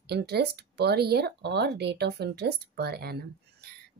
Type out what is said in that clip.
Interest per year और rate of interest per annum.